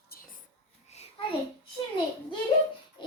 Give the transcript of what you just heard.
Hadi şimdi gelin.